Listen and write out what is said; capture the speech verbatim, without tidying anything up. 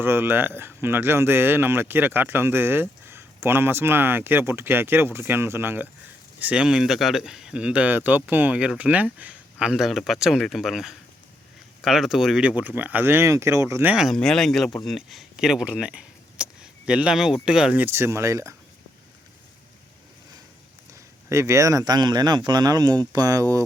இல்லை. முன்னாடிலாம் வந்து நம்மளை கீரை காட்டில் வந்து போன மாதம்லாம் கீரை போட்டிருக்கேன் கீரை போட்டிருக்கேன்னு சொன்னாங்க. சேம் இந்த காடு இந்த தோப்பும் கீரை விட்டுருந்தேன். அந்த அங்கிட்டு பச்சை பண்ணிட்டேன் பாருங்கள். களை எடுத்து ஒரு வீடியோ போட்டிருப்பேன், அதுலேயும் கீரை போட்டிருந்தேன். அங்கே மேலே கீரை போட்டிருந்தேன் கீரை போட்டிருந்தேன். எல்லாமே ஒட்டுக்கா அழிஞ்சிருச்சு மழையில். அதே வேதனை தாங்க முடியல. ஏன்னா இவ்வளோ நாள் முப்ப.